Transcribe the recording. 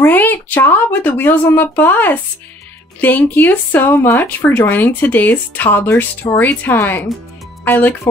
Great job with the wheels on the bus. Thank you so much for joining today's Toddler Story Time. I look forward